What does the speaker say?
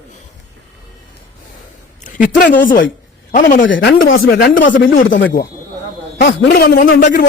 ഇത്രയും ദിവസമായി. ആണോ മനോജെ? 2 മാസം, 2 മാസം ബില്ല് കൊടുത്ത് തന്നേക്കുവാ. ആ, നിങ്ങൾ വന്ന് വന്ന് ഉണ്ടാക്കി.